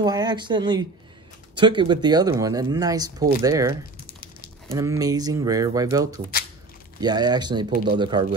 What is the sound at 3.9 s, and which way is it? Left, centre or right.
Crumpling, left.